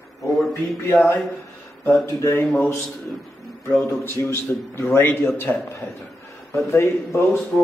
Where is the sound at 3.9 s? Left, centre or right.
Left.